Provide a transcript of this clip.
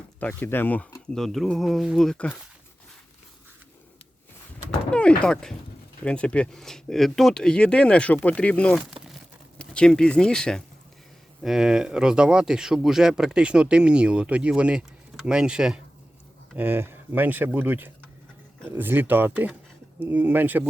Так, ідемо до другого вулика. Ну і так, в принципі, тут єдине, що потрібно чим пізніше роздавати, щоб уже практично темніло. Тоді вони менше будуть злітати, менше.